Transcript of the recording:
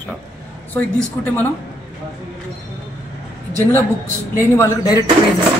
So ఇది తీసుకుంటే మనం జనరల్ బుక్స్ లేని వాళ్ళకి డైరెక్ట్ ప్రైజెస్.